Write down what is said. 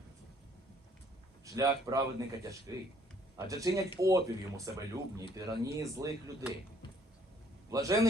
Шлях праведника тяжкий, адже чинять опір йому себелюбні й тиранії злих людей. Блажений.